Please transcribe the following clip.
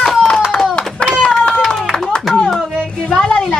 ¡Bravo! ¡Bravo! Loco, que va la de la